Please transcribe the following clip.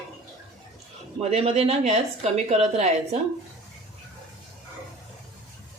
मध्ये मध्ये ना गॅस कमी करत राहायचं.